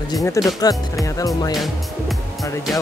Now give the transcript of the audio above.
Terjunnya tuh deket, ternyata lumayan rada jauh.